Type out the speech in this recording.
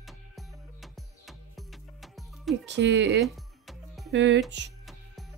2, 3.